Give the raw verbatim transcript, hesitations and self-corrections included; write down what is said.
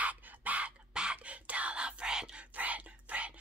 Back, back, back. Tell a friend, friend, friend.